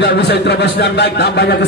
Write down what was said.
Tidak bisa diterobos dan baik tampaknya.